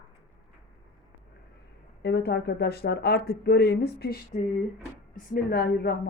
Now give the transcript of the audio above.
Evet arkadaşlar, artık böreğimiz pişti. Bismillahirrahmanirrahim.